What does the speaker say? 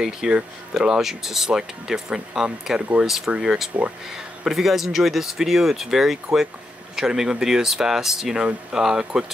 Here that allows you to select different categories for your Xplore. But if you guys enjoyed this video, it's very quick. I try to make my videos fast, you know, quick.